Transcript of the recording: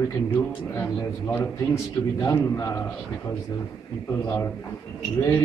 We can do, and there's a lot of things to be done because the people are very.